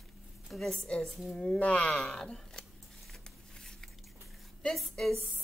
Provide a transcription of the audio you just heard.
This is mad. This is